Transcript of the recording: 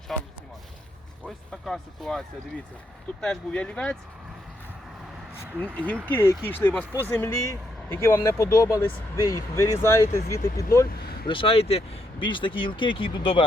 Почав знімати. Ось така ситуація, дивіться. Тут теж був ялівець. Гілки, які йшли у вас по землі, які вам не подобались, ви їх вирізаєте звідти під ноль, лишаєте більш такі гілки, які йдуть доверху.